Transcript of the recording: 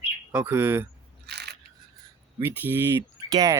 ก็คือ วิธีแก้